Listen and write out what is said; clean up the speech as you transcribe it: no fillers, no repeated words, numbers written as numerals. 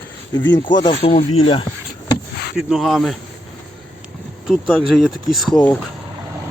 VIN-код автомобіля під ногами. Тут також є такий сховок.